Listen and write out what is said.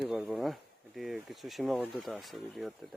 পারবো না, এটি কিছু সীমাবদ্ধতা আছে ভিডিওতে।